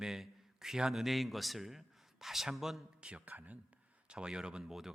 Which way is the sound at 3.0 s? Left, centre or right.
Right.